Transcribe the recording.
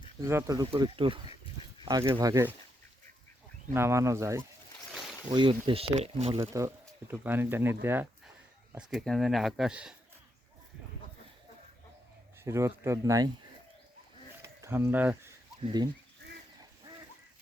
যতটুকু একটু আগে ভাগে নামানো যায় ওই উদ্দেশ্যে মূলত একটু পানি টানি দেয়া। আজকে কেন জানি আকাশ রোদ টোদ নাই, ঠান্ডা দিন।